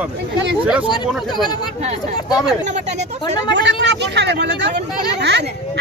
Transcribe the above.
সেটা সম্পূর্ণ ঠিক হবে। পাবে। কি খাবে বলো তো? হ্যাঁ।